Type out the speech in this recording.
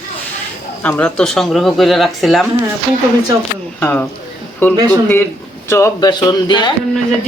আমরা তো সংগ্রহ করে রাখছিলাম। হ্যাঁ, ফুলকপি চপ। হ্যাঁ, ফুলকপির চপ বেসন দিয়ে।